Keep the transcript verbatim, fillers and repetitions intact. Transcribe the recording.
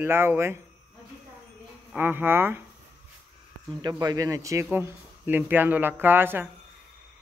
Lado, ¿ve? Ajá. Entonces ahí viene el chico limpiando la casa.